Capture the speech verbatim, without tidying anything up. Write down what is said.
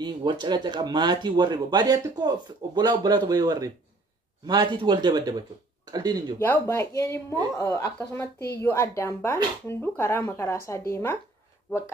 Wal caqacaqa maatii warri baadiyyaatti koo obbolaa obbolaatu bahee warri maatiitu wal dabaddaba jechuudha. Qaldiin hin jiru. Yaa'u baay'een immoo akkasumatti yoo addaan ba'an hunduu karaa makaraa isaa deema.